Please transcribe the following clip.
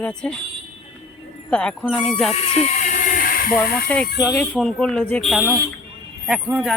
গেছে। তা এখন আমি যাচ্ছি। বরমশাই একটু আগে ফোন করলো যে কেন এখনও।